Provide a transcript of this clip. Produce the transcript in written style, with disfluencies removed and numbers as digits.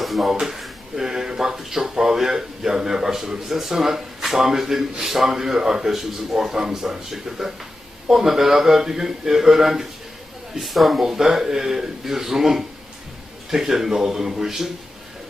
Satın aldık. Baktık çok pahalıya gelmeye başladı bize. Sonra Sami Demir arkadaşımızın ortağımız aynı şekilde. Onunla beraber bir gün öğrendik. İstanbul'da bir Rum'un tek elinde olduğunu bu işin.